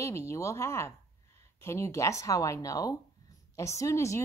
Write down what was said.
Baby you will have. Can you guess how I know? As soon as you